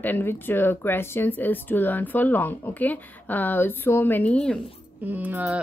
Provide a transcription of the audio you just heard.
And which questions is to learn for long. Okay, so many.